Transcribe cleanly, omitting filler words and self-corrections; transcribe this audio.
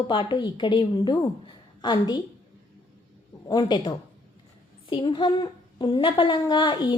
పాటు ఇక్కడే ఉండు అంది ఒంటెతో. సింహం ఉన్నపళంగా ఈ